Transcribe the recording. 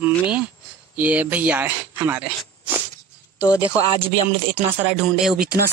Mummy, ये भैया है हमारे। तो देखो आज भी हम लोग इतना सारा ढूंढे, वो भी इतना।